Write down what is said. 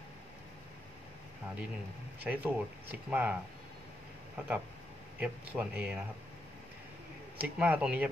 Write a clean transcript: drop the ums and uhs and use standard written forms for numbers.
หา D1 ใช้สูตรซิกมา เท่ากับ F ส่วน A นะครับ ซิกมาตรงนี้จะ